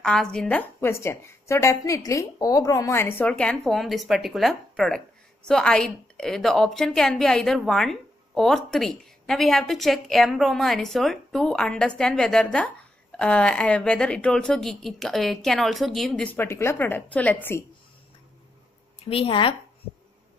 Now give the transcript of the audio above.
Asked in the question. So definitely O-bromoanisole can form this particular product. So the option can be either 1 or 3. Now we have to check M-bromoanisole to understand whether it can also give this particular product. So let's see. We have